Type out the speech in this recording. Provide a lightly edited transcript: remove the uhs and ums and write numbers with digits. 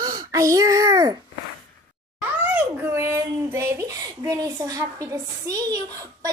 I hear her. Hi, Grandbaby. Granny's so happy to see you. But